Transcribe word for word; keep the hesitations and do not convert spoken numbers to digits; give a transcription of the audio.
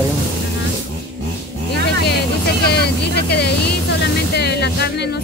Ajá. Dice que, dice que, dice que de ahí solamente la carne no.